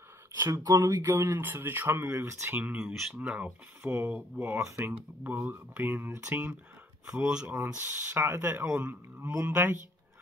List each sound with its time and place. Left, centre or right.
0.7 s speech: right
1.0 s speech: right
2.8 s speech: centre
3.2 s speech: centre
3.4 s speech: right
4.6 s speech: right
5.3 s speech: right
7.1 s speech: centre
7.4 s speech: right